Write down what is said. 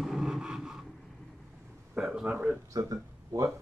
That was not red. Is that the what?